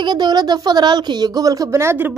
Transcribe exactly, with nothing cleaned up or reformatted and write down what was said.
Dowladda federaalka iyo gobolka Banaadir.